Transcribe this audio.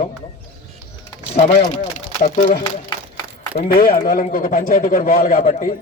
సమయం తక్కువగా ఉంది, అందువల్ల ఇంకొక పంచాయతీ కూడా పోవాలి కాబట్టి.